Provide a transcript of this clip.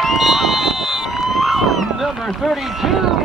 Number 32.